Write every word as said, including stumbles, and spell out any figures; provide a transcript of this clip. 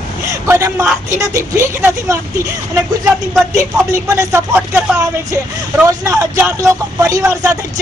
કોઈને મારતી નથી, ભીખ નથી માંગતી અને ગુજરાતની બધી પબ્લિક મને સપોર્ટ કરવા આવે છે. રોજના હજાર લોકો પરિવાર સાથે.